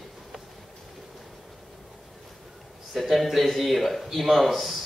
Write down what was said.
C'est un plaisir immense.